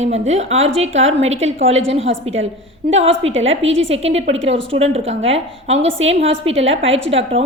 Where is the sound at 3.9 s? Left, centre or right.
Right.